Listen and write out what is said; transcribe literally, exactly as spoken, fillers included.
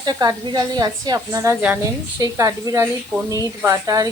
একটা কাঠবিড়ালি আছে, আপনারা জানেন, সেই কাঠবিড়ালি পনির, বাটার।